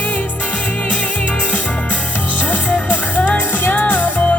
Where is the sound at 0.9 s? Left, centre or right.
Left.